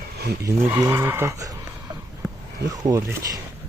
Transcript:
Іноді воно так виходить.